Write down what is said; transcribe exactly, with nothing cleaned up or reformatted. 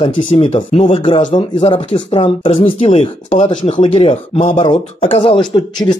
Антисемитов новых граждан из арабских стран, разместила их в палаточных лагерях Маабарот. Оказалось, что через